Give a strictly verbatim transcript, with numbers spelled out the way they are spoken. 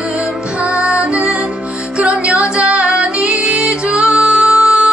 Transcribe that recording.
파는 그런 여자 아니죠.